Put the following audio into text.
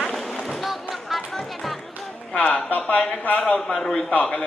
นงนภัสโรจนะ ค่ะ ต่อไปนะคะเรามารุยต่อกันเลย